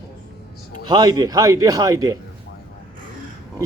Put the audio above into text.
Haydi haydi haydi.